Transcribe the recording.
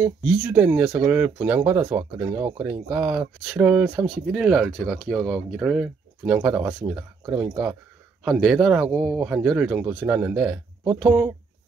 2주 된 녀석을 분양받아서 왔거든요. 그러니까 7월 31일 날 제가 기억하기를 분양받아 왔습니다. 그러니까 한 4달하고 한 열흘 정도 지났는데, 보통